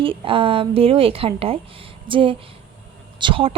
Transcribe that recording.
বেরোয় এখানটায় যে 6টা।